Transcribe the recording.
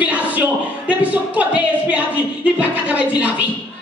Sikilasyon. Depi sou kote Espri a di, li pa ka travay, di lavi.